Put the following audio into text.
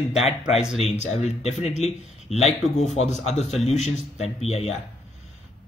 That price range, I will definitely like to go for this other solutions than PIR.